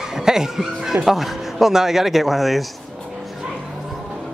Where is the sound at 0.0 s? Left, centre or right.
Centre.